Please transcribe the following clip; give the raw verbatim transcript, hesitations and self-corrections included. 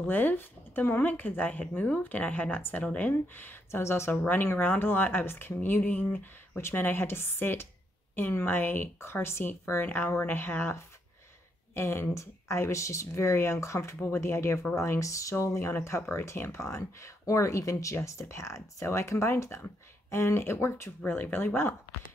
Live at the moment because I had moved and I had not settled in. So I was also running around a lot. I was commuting, which meant I had to sit in my car seat for an hour and a half. And I was just very uncomfortable with the idea of relying solely on a cup or a tampon or even just a pad. So I combined them and it worked really, really well.